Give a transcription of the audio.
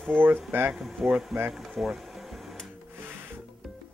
Forth, back and forth, back and forth.